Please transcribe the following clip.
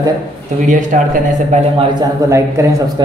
तो video start करने से पहले हमारे चैनल को लाइक करें, सब्सक्राइब।